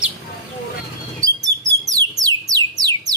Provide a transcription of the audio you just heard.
(no speech)